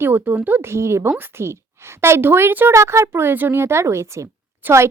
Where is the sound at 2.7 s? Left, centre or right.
Right.